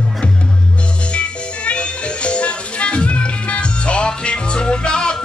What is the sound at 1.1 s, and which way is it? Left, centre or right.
Music, left.